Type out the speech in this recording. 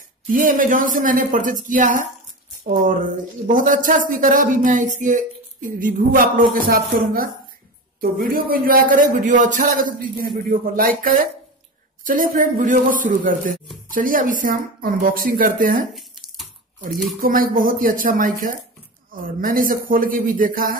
ये अमेजोन से मैंने परचेज किया है और बहुत अच्छा स्पीकर है। अभी मैं इसके रिव्यू आप लोगों के साथ करूंगा, तो वीडियो को एंजॉय करें। वीडियो अच्छा लगे तो प्लीज वीडियो को लाइक करें। चलिए फ्रेंड, वीडियो को शुरू करते हैं। चलिए अब इसे हम अनबॉक्सिंग करते हैं। और ये इको माइक बहुत ही अच्छा माइक है और मैंने इसे खोल के भी देखा है।